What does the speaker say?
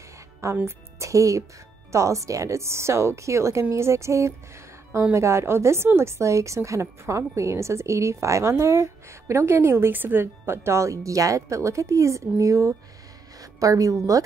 tape doll stand. It's so cute, like a music tape. Oh my god. Oh, this one looks like some kind of prom queen. It says 85 on there. We don't get any leaks of the doll yet, but look at these new Barbie looks.